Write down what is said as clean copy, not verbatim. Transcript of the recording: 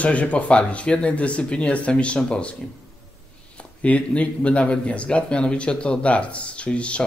Muszę się pochwalić. W jednej dyscyplinie jestem mistrzem Polski. I nikt by nawet nie zgadł, mianowicie to darts, czyli strzał.